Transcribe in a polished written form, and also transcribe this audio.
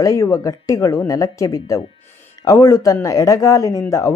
ಹೊಳೆಯುವ ಗಟ್ಟಿಗಳು ನೆಲಕ್ಕೆ ಬಿದ್ದವು. ಅವಳು ತನ್ನ ಎಡಗಾಲಿನಿಂದ.